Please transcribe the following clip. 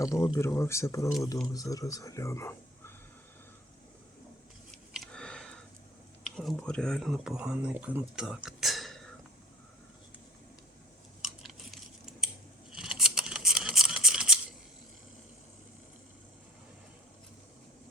Або обірвався проводок, зараз гляну. Або реально поганий контакт.